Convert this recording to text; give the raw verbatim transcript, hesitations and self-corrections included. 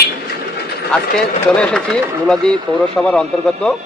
আজকে চলে এসেছি মুলাদী পৌরসভার অন্তর্গত।